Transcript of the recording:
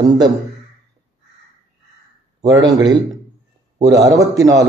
அந்த வருடங்களில் ஒரு 64.